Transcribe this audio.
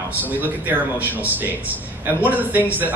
And we look at their emotional states. And one of the things that